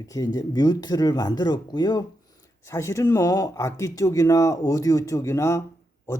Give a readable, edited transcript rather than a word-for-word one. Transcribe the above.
이렇게 이제 mute를 만들었고요. 사실은 뭐 악기 쪽이나 오디오 쪽이나.